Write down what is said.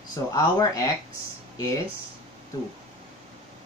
So our x is 2.